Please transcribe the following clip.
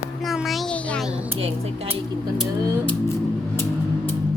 หน่อไม้ใหญ่ๆ แกงใส่ไก่กินก่อนเด้อ